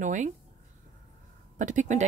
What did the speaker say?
Annoying. But the pigmentation.